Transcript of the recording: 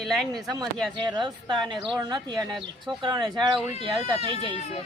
લાઇનની સમસ્યા છે, રસ્તા અને રોડ નથી અને છોકરાઓને ઝાડા ઉલટી હાલતા થઈ જાય છે.